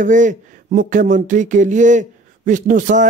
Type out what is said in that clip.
हुए मुख्यमंत्री के लिए विष्णु साय।